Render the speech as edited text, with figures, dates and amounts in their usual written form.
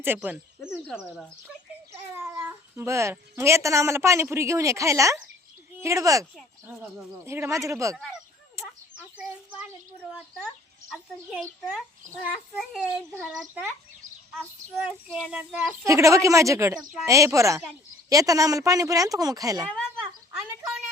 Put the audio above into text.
पण. कटिंग करायला. बर, मग येताना आम्हाला पाणीपुरी घेऊन ये खायला. इकडे बघ, इकडे माझ्याकडे बघ. असं पाणी पुरवत, असं घ्यायचं, पण असं हे धरत, असं केलं तर असं इकडे बघ की माझ्याकडे. ए पोरा, येताना आम्हाला पाणीपुरी आणतो का मग खायला? नाही बाबा, आम्ही खाऊन.